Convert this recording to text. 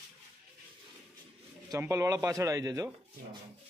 ચંપલવાળા પાછળ આવી જજો.